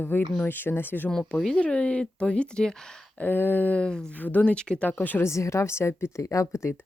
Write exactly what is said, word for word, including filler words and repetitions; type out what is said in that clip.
Видно, що на свіжому повітрі, повітрі е, в донечки також розігрався апетит.